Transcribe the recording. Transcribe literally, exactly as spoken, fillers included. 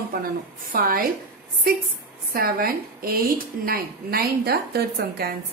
பண்ணணும். Five six seven eight nine nine தான் third சம்க்கு answer.